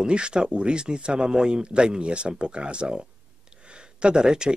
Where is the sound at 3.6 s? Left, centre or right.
Right.